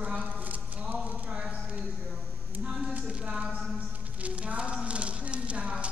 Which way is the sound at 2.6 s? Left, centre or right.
Right.